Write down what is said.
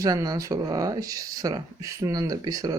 Düzəndən sonra iki sıra, üstündən də bir sıra.